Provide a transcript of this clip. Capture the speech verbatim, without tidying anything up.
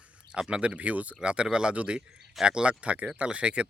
আপনাদের ভিউজ রাতের বেলা যদি এক লাখ থাকে, তাহলে সেই ক্ষেত্রে।